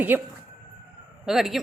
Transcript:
കടിക്കും, അത് കടിക്കും.